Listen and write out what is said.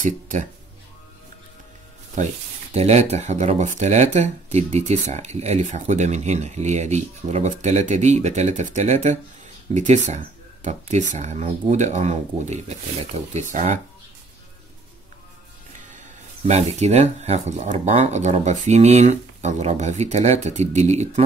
6. طيب 3 هضربها في 3 تدي 9، الألف هاخدها من هنا اللي هي دي، أضربها في 3 دي يبقى 3 في 3 ب9. طب 9 موجودة؟ موجودة، يبقى 3 و9. بعد كده هاخد 4 أضربها في مين؟ أضربها في 3 تدي لي 12.